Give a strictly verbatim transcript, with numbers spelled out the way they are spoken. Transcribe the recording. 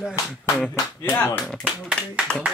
Yeah. Okay.